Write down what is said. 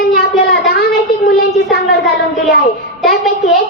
यांनी आपल्याला 10 नैतिक मूल्यांची सांगड घालून दिली आहे. त्यापैकी एक.